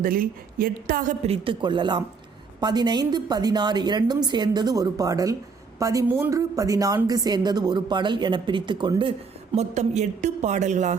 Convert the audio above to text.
முதலில் 8ஆக பிரித்து கொள்ளலாம். 15, 16 இரண்டும் சேர்ந்தது ஒரு பாடல், 13, 14 சேர்ந்தது ஒரு பாடல் என பிரித்து கொண்டு மொத்தம் 8 பாடல்களாக.